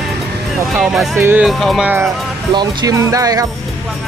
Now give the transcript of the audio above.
ก็เข้ามาซื้อเข้ามาลองชิมได้ครับ